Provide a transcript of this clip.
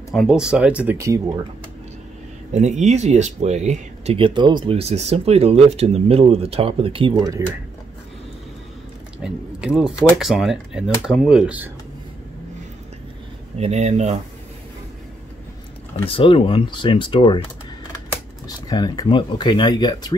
on both sides of the keyboard. And the easiest way to get those loose is simply to lift in the middle of the top of the keyboard here and get a little flex on it, and they'll come loose. And then on this other one, same story. Just kind of come up. Okay, now you got three.